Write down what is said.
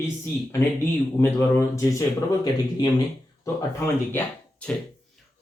C અને D ઉમેદવારો જે છે, બરોબર, કેટેગરી એમની, તો 58 જગ્યા છે.